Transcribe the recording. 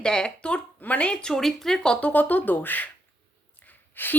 দেখ তোর মানে চরিত্রের কত কত দোষ।